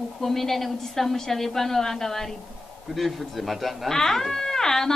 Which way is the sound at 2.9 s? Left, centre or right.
Centre.